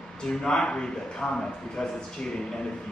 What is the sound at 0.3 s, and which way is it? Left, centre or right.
Speech, centre.